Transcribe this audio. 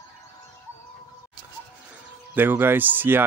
देखो गाइस, ये आ